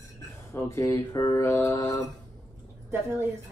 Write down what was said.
Okay, her Definitely his.